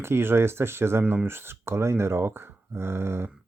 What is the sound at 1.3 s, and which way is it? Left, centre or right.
Speech, right.